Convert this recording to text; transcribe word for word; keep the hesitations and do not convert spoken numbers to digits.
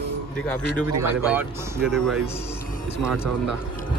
दिखा वीडियो भी दिखा दे भाई। ये देखो भाई स्मार्ट सा बंदा।